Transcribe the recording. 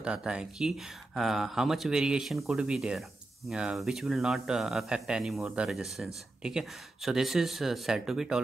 बताता है कि how much variation could be there which will not affect any more the resistance, ठीक है। So this is said to be.